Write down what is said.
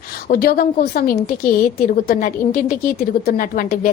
ఉద్యోగం కోసం ఇంటింటికి తిరుగుతున్నటువంటి.